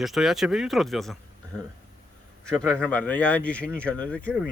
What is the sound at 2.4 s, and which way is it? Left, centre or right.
A man's voice, centre.